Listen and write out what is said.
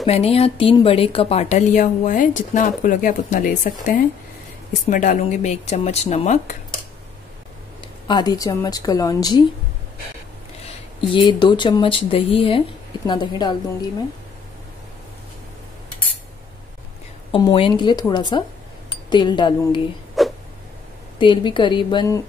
मैंने यहाँ 3 बड़े कप आटा लिया हुआ है, जितना आपको लगे आप उतना ले सकते हैं। इसमें डालूंगी मैं 1 चम्मच नमक, आधी चम्मच कलौंजी, ये 2 चम्मच दही है, इतना दही डाल दूंगी मैं। और मोयन के लिए थोड़ा सा तेल डालूंगी। तेल भी करीबन